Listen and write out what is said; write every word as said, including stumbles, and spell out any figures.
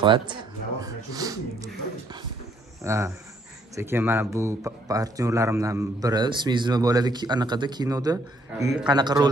Rahmat. Ha. Sekin mana bu partnyorlarimdan biri. Ismingiz nima bo'ladi anaqada, kinoda? И qanaqa rol?